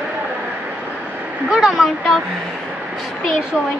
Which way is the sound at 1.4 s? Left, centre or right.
Centre.